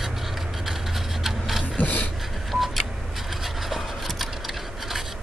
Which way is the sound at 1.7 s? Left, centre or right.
Left.